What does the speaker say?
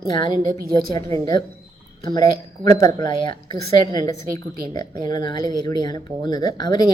ഞാനുണ്ട്, പിജോ ചേട്ടനുണ്ട്, നമ്മുടെ കൂടപ്പിറപ്പുകളായ ക്രിസേട്ടനുണ്ട്, ശ്രീകുട്ടിയുണ്ട്. അപ്പോൾ ഞങ്ങൾ 4 പേരൂടിയാണ് പോകുന്നത്. അവർ.